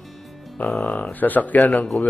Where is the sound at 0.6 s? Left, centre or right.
Left.